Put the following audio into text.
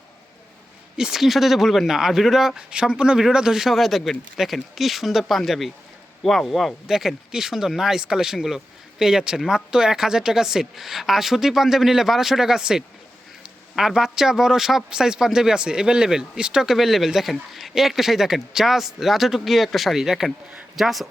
Screenshot দিতে ভুলবেন না। আর ভিডিওটা, সম্পূর্ণ ভিডিওটা ধৈর্য সহকারে দেখবেন। দেখেন কি সুন্দর পাঞ্জাবি, ওয়াও ওয়াও, দেখেন কি সুন্দর নাইস কালেকশনগুলো পেয়ে যাচ্ছেন মাত্র 1000 টাকা সেট। আর সুতি পাঞ্জাবি নিলে 1200 টাকা সেট। আর বাচ্চা বড় সব সাইজ পাঞ্জাবি আছে available, stock available. দেখেন এই একটা শাড়ি দেখেন, জাস্ট রাজটুকি একটা শাড়ি দেখেন, জাস্ট।